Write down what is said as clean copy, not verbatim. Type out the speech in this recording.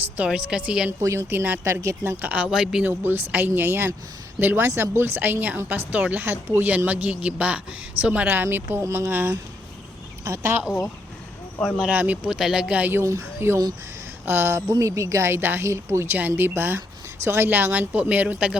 Pastors kasi yan po yung tinatarget ng kaaway, binubullseye niya yan. Dahil once na bullseye niya ang pastor, lahat po yan magigiba. So marami po mga tao or marami po talaga yung bumibigay dahil po dyan, 'di ba? So kailangan po meron taga